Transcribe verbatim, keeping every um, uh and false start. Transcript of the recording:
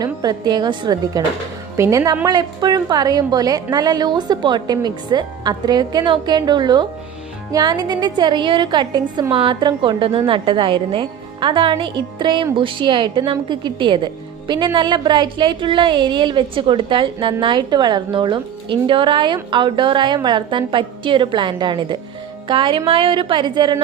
പ്രത്യേകം ശ്രദ്ധിക്കണം. പിന്നെ നമ്മൾ എപ്പോഴും പറയും പോലെ നല്ല loose potting mix, അത്രയൊക്കെ നോക്കേണ്ടുള്ളൂ. ഞാനിതിന്റെ ചെറിയൊരു കട്ടിങ്സ് മാത്രം കൊണ്ടുവന്ന് നട്ടതായിരുന്നേ. അതാണ് ഇത്രയും ബുഷിയായിട്ട് നമുക്ക് കിട്ടിയത്. പിന്നെ നല്ല ബ്രൈറ്റ് ലൈറ്റുള്ള ഏരിയയിൽ വെച്ച് കൊടുത്താൽ നന്നായിട്ട് വളർന്നോളും. ഇൻഡോറായും ഔട്ട്ഡോറായും വളർത്താൻ പറ്റിയൊരു പ്ലാന്റാണിത്. കാര്യമായ ഒരു പരിചരണം.